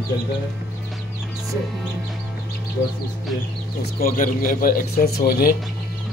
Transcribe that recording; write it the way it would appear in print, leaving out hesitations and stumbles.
निकलता है। बस उसको अगर मेरे पास एक्सेस हो जाए।